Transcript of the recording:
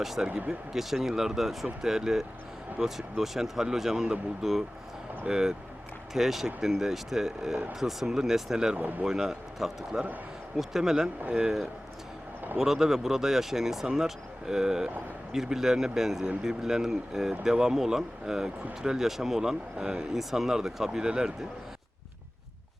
Taşlar gibi. Geçen yıllarda çok değerli doçent Halil Hocam'ın da bulduğu T şeklinde işte tılsımlı nesneler var boyna taktıkları. Muhtemelen orada ve burada yaşayan insanlar birbirlerine benzeyen, birbirlerinin devamı olan, kültürel yaşamı olan insanlardı, kabilelerdi.